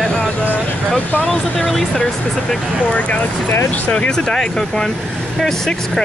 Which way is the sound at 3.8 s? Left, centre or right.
Left.